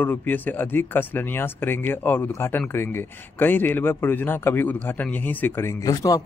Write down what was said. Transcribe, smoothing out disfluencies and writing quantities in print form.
रुपये से अधिक का शिलान्यास करेंगे और उद्घाटन करेंगे। कई रेलवे परियोजना का भी उद्घाटन यहीं से करेंगे। दोस्तों, आपको।